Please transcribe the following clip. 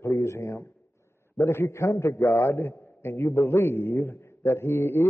Please Him. But if you come to God and you believe that He